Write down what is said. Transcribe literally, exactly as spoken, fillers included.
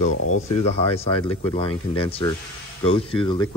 Go all through the high side liquid line condenser, go through the liquid.